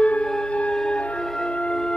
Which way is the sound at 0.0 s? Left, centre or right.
Left.